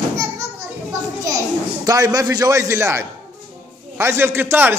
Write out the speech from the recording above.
طيب ما في جوائز للاعب. هذا القطار.